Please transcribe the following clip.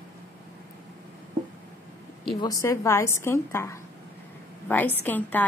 E você vai esquentar. Vai esquentar.